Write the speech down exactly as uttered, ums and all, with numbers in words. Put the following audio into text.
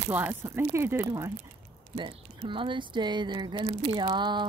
Blossom. Maybe I did one. But for Mother's Day, they're going to be all